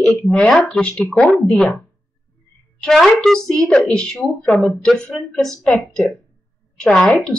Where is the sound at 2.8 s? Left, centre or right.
Centre.